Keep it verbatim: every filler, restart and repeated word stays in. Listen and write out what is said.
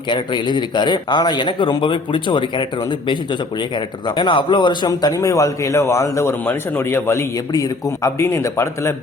Character எழுதியிருக்காரு. ஆனா எனக்கு ரொம்பவே பிடிச்ச ஒரு கேரக்டர் வந்து பேசில் ஜோசப் உடைய கேரக்டர் தான். ஏன்னா அவ்வளவு வருஷம் தனிமை வாழ்க்கையில வாழ்ந்த ஒரு மனுஷனுடைய வலி எப்படி இருக்கும் அப்படின்னு இந்த படத்துல.